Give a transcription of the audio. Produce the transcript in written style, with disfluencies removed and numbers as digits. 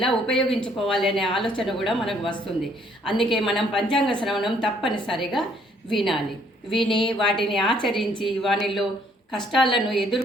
ఉపయోగించుకోవాలి అనే ఆలోచన కూడా మనకు వస్తుంది. అందుకే మనం పంచాంగ శ్రవణం తప్పనిసరిగా వినాలి. విని వాటిని ఆచరించి వానిలో కష్టాలను.